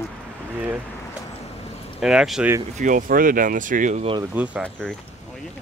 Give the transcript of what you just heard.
Yeah. And actually, if you go further down the street, you'll go to the glue factory. Oh, yeah.